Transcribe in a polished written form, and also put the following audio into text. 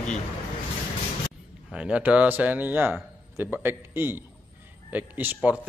Nah, ini ada Xenia tipe XI Sporty.